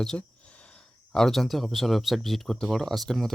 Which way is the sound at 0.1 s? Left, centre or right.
Left.